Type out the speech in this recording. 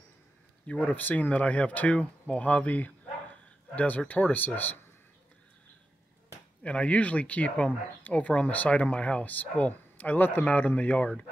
You would have seen that I have two Mojave desert tortoises. And I usually keep them over on the side of my house. Well, I let them out in the yard.